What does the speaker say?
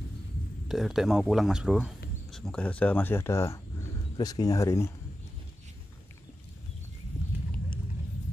DRT mau pulang Mas Bro. Semoga saja masih ada rezekinya hari ini.